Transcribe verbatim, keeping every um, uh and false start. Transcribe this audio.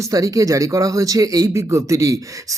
তারিখে জারি করা হয়েছে এই বিজ্ঞপ্তিটি।